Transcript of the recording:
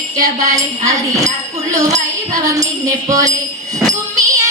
Ballet അതിയാർക്കുള്ളു വൈഭവം നിന്നെ പോലെ. കുമ്മിയ.